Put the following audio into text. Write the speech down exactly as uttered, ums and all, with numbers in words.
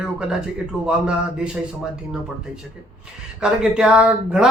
કદાચ એટલો વાવના દેસાઈ સમાજથી ન પણ થઈ શકે, કારણ કે ત્યાં ઘણા.